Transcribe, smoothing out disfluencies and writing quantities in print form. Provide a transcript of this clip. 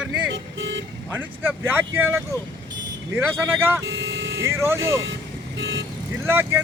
గారిని అనుచిత వ్యాఖ్యలకు నిరసనగా ఈరోజు జిల్లా కేంద్ర.